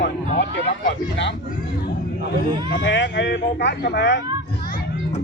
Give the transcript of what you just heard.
บอสเก็บรับก่อนไปกินน้ำ กำแพงไอ้โฟกัสกำแพง